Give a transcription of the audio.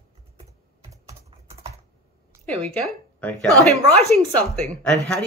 Here we go. Okay. I'm writing something. And how do